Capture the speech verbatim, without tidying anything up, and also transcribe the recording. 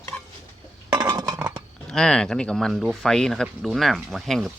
อ่าก็นี่ก็มันดูไฟนะครับ ดูน้ำว่าแห้งหรือ